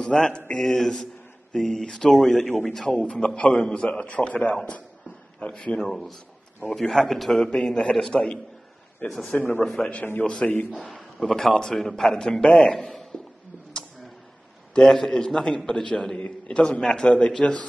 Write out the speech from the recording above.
That is the story that you will be told from the poems that are trotted out at funerals. Or if you happen to have been the head of state, it's a similar reflection you'll see with a cartoon of Paddington Bear. Death is nothing but a journey. It doesn't matter, they've just